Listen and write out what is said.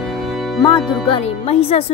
माँ दुर्गा ने महिषासुर।